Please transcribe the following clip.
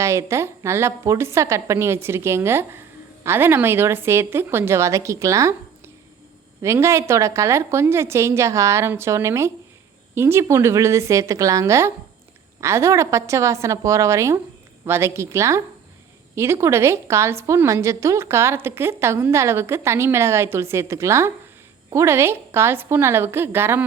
வெங்காயத்தை நல்லா பொடுசாக கட் பண்ணி வச்சுருக்கேங்க. அதை நம்ம இதோட சேர்த்து கொஞ்சம் வதக்கிக்கலாம். வெங்காயத்தோட கலர் கொஞ்சம் சேஞ்ச் ஆக ஆரம்பித்தோடனே இஞ்சி பூண்டு விழுது சேர்த்துக்கலாங்க. அதோட பச்சை வாசனை போகிற வரையும் வதக்கிக்கலாம். இது கூடவே 1/4 ஸ்பூன் மஞ்சத்தூள், காரத்துக்கு தகுந்த அளவுக்கு தனி மிளகாய் தூள் சேர்த்துக்கலாம். கூடவே 1/4 ஸ்பூன் அளவுக்கு கரம்